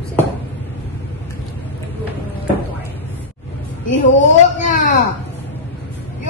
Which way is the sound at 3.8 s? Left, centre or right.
Left.